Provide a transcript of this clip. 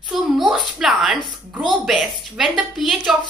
So most plants grow best when the pH of